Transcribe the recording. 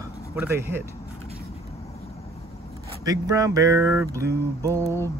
What do they hit? Big brown bear, blue bull,